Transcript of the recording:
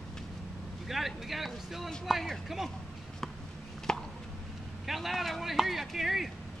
You got it. We got it. We're still in play here. Come on. Count loud. I want to hear you. I can't hear you.